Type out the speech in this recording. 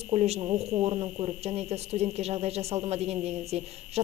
Колледжінің оқу орнын көріп, және де студентке жағдай жасалды ма дегендей.